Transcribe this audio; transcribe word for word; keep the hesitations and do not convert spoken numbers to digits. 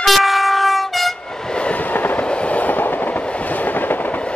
(no speech)